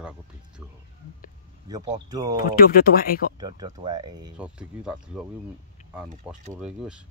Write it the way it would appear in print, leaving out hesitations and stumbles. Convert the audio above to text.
Aku beda. Ya padha. Padha-padha tuweke kok. Padha tuweke. Sodik iki tak delok kuwi anu posture iki wis.